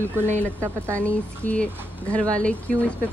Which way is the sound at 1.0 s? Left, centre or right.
Centre.